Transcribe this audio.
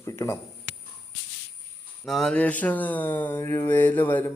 4 ലക്ഷം രൂപയിൽ വരും.